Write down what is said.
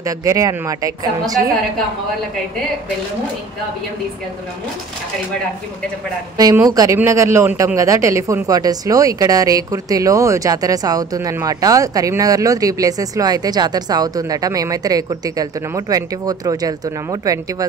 దగ్గరే అనమాట ఇక్కడ నుంచి. సమ్మక్క సారక్క అమ్మవార్లకైతే బెల్లము ఇంకా బియ్యం తీసుకెళ్తున్నాము అక్కడ ఇవ్వడానికి, ముట్ట చెప్పడానికి. మేము కరీంనగర్లో ఉంటాం కదా, టెలిఫోన్ క్వార్టర్స్లో. ఇక్కడ రేకుర్తిలో జాతర సాగుతుందన్నమాట. కరీంనగర్లో 3 ప్లేసెస్లో అయితే జాతర సాగుతుందట. మేమైతే రేకుర్తికి వెళ్తున్నాము. 24th రోజు వెళ్తున్నాము. 21st.